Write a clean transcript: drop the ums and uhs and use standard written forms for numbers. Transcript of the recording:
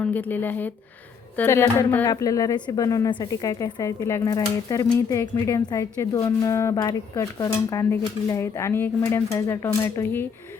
घेतलेले आहेत. तर चला तर मग आपल्याला रेसिपी बनवण्यासाठी काय काय साहित्य लागणार आहे. तर मी इथे एक मीडियम साईजचे दोन बारीक कट करून कांदे घेतलेले आहेत आणि एक मीडियम साईजचा टोमॅटोही.